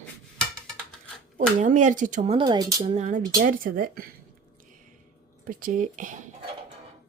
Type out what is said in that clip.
ഓ, ഞാൻ വിചാരിച്ചു ചുമന്നതായിരിക്കും എന്നാണ് വിചാരിച്ചത്. പക്ഷേ.